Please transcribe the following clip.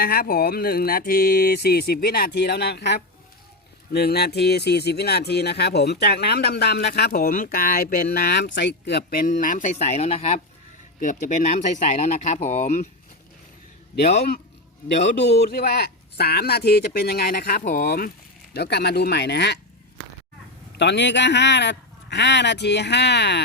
นะครับผม1นาที40วินาทีแล้วนะครับ1นาที40วินาทีนะครับผมจากน้ำดำๆนะครับผมกลายเป็นน้ำใสเกือบเป็นน้ำใสๆแล้วนะครับ เกือบจะเป็นน้ำใสๆแล้วนะครับผม เดี๋ยวดูซิว่า3นาทีจะเป็นยังไงนะครับผม เดี๋ยวกลับมาดูใหม่นะฮะ ตอนนี้ก็5นาที